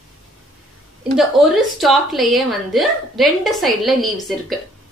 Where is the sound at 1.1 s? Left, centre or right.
Centre.